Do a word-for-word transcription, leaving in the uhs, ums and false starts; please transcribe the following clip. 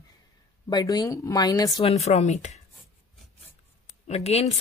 by doing minus one from it. Again.